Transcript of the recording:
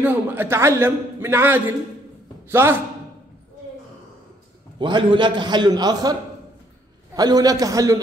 بينهما، أتعلم من عادل، صح؟ وهل هناك حل آخر؟ هل هناك حل؟